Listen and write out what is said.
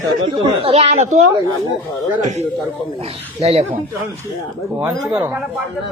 અરે આ નતો, લઈ લે ફોન. ફોન શું કરો?